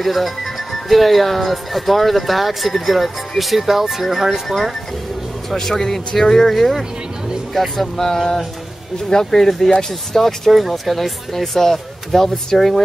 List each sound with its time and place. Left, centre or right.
0.0 s speech: centre
5.5 s speech: centre
10.5 s speech: centre